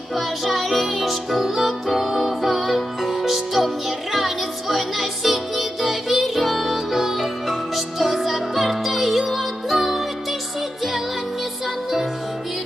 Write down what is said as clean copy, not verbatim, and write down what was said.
Пожалеешь Кулакова, что мне ранец свой носить не доверяла, что за партою одной ты сидела не со мной. И